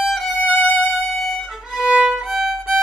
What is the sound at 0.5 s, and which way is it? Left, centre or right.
Violin, left.